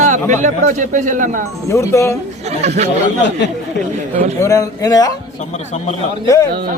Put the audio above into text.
పెళ్ళి ఎప్పుడో చెప్పేసి వెళ్ళన్నా. ఎవరితో? ఎవరైనా? సమ్మర్.